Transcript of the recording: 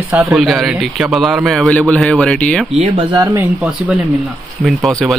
Full guarantee. क्या बाजार में अवेलेबल है वैरायटी है? ये बाजार में इम्पॉसिबल है मिलना, इम्पॉसिबल।